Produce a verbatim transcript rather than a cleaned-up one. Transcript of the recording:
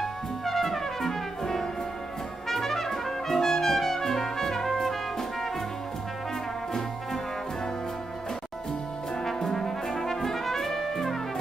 (no speech)